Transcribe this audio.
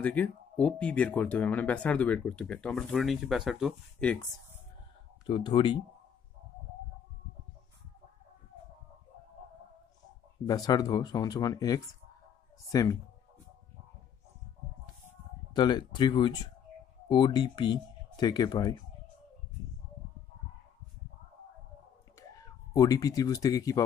আমাদেরকে ওপি বের করতে হবে, মানে ব্যাসার্ধ বের করতে হবে। তো আমরা ধরে নিয়েছি ব্যাসার্ধ এক্স। তো ধরি ব্যাসার্ধ সমান সমান এক্স সেমি। তাহলে ত্রিভুজ ওডিপি থেকে পাই, ওডিপি ত্রিভুজ থেকে কি পাবো?